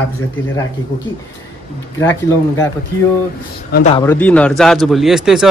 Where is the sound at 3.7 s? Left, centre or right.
Left.